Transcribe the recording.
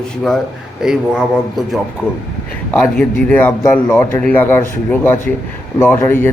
শিবায় এই মহামন্ত্র জপ করুন। আজকের দিনে আপনার লটারি লাগার সুযোগ আছে। লটারি।